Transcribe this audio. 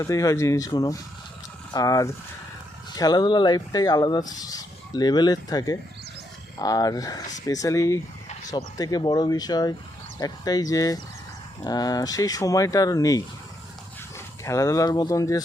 হয় জিনিসগুলো। আর খেলাধুলা লাইফটাই আলাদা লেভেলের থাকে। আর স্পেশালি সবথেকে বড় বিষয় একটাই যে সেই সময়টা আর নেই খেলাধুলার মতন যে।